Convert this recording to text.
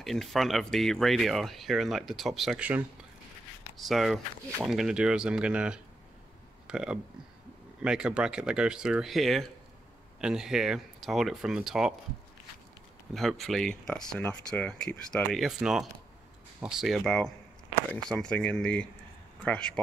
In front of the radiator here in like the top section. So what I'm going to do is I'm going to make a bracket that goes through here and here to hold it from the top, and hopefully that's enough to keep it steady. If not, I'll see about putting something in the crash bar.